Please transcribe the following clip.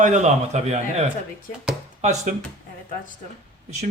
Faydalı ama tabii yani. Evet, tabii ki. Açtım. Evet, açtım. Şimdi